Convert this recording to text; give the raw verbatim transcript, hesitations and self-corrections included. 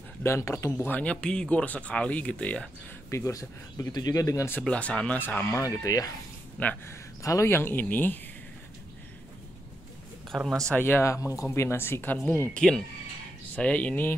Dan pertumbuhannya vigor sekali gitu ya. Vigor. Begitu juga dengan sebelah sana sama gitu ya. Nah, kalau yang ini karena saya mengkombinasikan, mungkin saya ini.